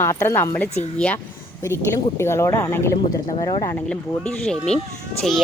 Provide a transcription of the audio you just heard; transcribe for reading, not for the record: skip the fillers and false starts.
മാത്രം നമ്മൾ ചെയ്യുക. ഒരിക്കലും കുട്ടികളോടാണെങ്കിലും മുതിർന്നവരോടാണെങ്കിലും ബോഡി ഷേമിങ് ചെയ്യുക.